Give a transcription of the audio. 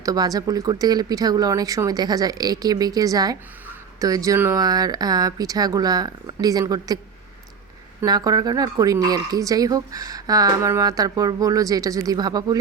তো ভাজা পুলি করতে গেলে পিঠাগুলো অনেক সময় দেখা যায় এঁকে বেঁকে যায়, তো এর জন্য আর পিঠাগুলা ডিজাইন করতে না করার কারণে আর করিনি আর কি। যাই হোক, আমার মা তারপর বললো যে এটা যদি ভাপা পুলি।